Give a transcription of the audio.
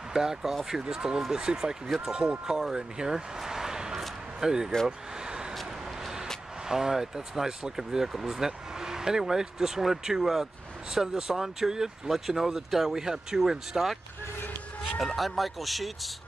Back off here just a little bit, see if I can get the whole car in here. There you go. All right, that's a nice looking vehicle, isn't it? Anyway, just wanted to send this on to you, let you know that we have two in stock. And I'm Michael Sheetz.